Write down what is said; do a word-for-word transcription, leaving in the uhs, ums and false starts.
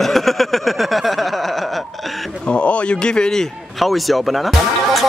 Oh, oh, you give already. How is your banana?